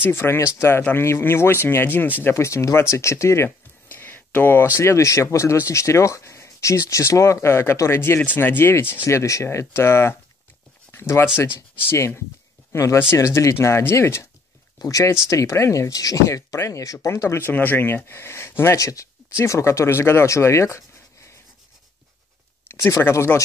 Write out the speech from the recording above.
Цифра вместо там не 8, не 11, допустим, 24, то следующее после 24 число, которое делится на 9, следующее, это 27. Ну, 27 разделить на 9, получается 3, правильно? Я ведь правильно? Я еще помню таблицу умножения. Значит, цифру, которую загадал человек, цифра, которую загадал